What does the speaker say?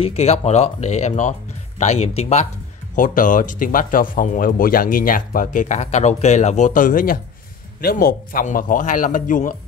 Cái góc nào đó để em nó trải nghiệm tiếng bass, hỗ trợ cho tiếng bass cho phòng bộ dàn nghe nhạc và kể cả karaoke là vô tư hết nha. Nếu một phòng mà khoảng 25 mét vuông á.